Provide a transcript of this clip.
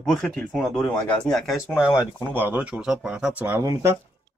Бухи телефона дорем, магазини акайсмона ҳама дукону, бародаро, 400 500 сум арзон метан.